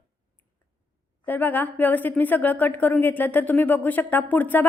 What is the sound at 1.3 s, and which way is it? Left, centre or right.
A woman's voice, left.